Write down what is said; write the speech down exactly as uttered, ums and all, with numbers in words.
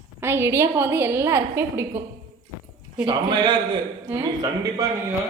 ஆனால் இடியாப்பம் வந்து எல்லாருக்குமே பிடிக்கும். செம்மையா இருக்கு. நீங்க கண்டிப்பா நீங்க.